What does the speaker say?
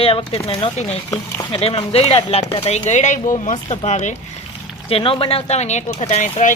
ગયા વખતે મેં નહોતી નાખી, એટલે એમણે ગળ્યા જ લાગતા હતા. એ ગળ્યા બહુ મસ્ત ભાવે. જે ન બનાવતા હોય ને એક વખત આને ટ્રાય.